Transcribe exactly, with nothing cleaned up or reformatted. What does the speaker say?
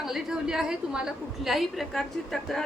चांगली ठेवली आहे. तुम्हाला कुठल्याही प्रकारची तक्रार.